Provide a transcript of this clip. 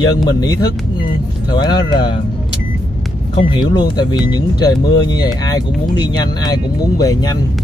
Dân mình ý thức thì phải nói là không hiểu luôn, tại vì những trời mưa như vậy ai cũng muốn đi nhanh, ai cũng muốn về nhanh.